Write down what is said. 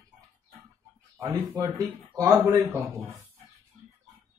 Aliphatic carbonyl compounds.